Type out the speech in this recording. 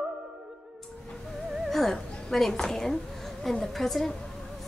Hello, my name is Anne. I'm the president.